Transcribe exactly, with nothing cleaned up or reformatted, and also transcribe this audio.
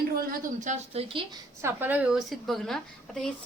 Role हा तुमचा असतोय की सापाला व्यवस्थित बघणं. आता हे.